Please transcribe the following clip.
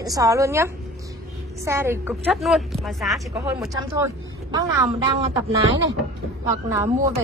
Sò luôn nhá. Xe thì cực chất luôn mà giá chỉ có hơn 100 thôi. Bác nào mà đang tập lái này hoặc là mua về.